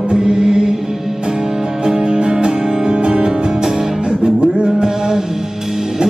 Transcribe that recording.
Me. Well, I